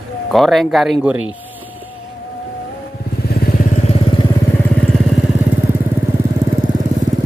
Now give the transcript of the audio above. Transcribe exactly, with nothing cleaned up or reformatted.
Goreng garing gurih.